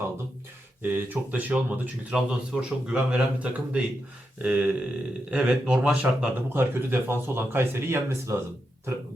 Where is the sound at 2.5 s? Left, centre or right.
Centre.